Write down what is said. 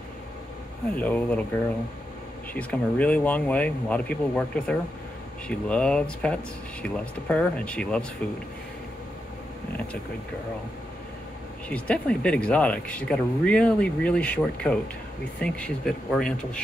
Hello, little girl. She's come a really long way. A lot of people worked with her. She loves pets, she loves to purr, and she loves food. That's a good girl. She's definitely a bit exotic. She's got a really, really short coat. We think she's a bit Oriental.